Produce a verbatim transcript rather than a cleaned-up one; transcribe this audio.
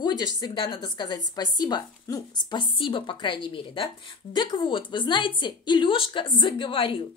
Ходишь, всегда надо сказать спасибо, ну, спасибо, по крайней мере, да. Так вот, вы знаете, и Лёшка заговорил.